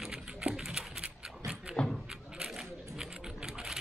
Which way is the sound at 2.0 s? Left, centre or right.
Centre.